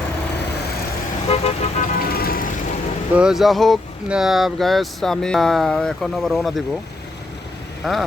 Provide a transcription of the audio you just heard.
তো যা হোক গায়েস, আমি এখন আবার রওনা দিব। হ্যাঁ।